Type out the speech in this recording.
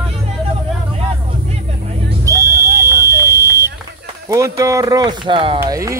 Punto rosa. Y